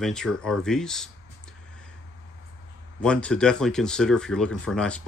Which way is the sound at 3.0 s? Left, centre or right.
Centre.